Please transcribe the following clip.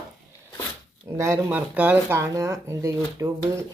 എല്ലാവരും മറക്കാതെ കാണുക എന്റെ യൂട്യൂബ്.